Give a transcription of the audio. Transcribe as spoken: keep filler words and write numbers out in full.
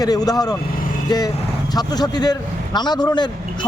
এই উদাহরণ যে ছাত্রছাত্রীদের নানা ধরনের।